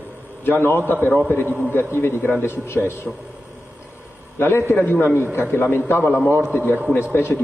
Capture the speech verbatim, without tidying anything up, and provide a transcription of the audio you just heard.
già nota per opere divulgative di grande successo. La lettera di un'amica che lamentava la morte di alcune specie di